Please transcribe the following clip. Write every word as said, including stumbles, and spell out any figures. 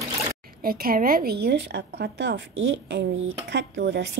The carrot, we use a quarter of it and we cut to the same.